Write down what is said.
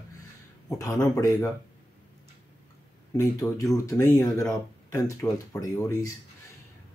उठाना पड़ेगा, नहीं तो ज़रूरत नहीं है अगर आप 10th 12th पढ़े। और इस।